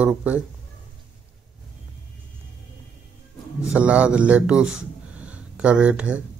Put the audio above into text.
रुपये। सलाद लेटूस का रेट है।